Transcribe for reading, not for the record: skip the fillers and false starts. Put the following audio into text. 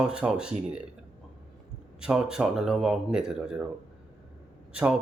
66ရှိနေတယ်ဗျ။66နှလုံးပေါင်း2ဆိုတော့ကျွန်တော်6။